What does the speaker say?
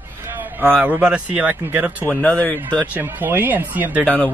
Alright, we're about to see if I can get up to another Dutch employee and see if they're down to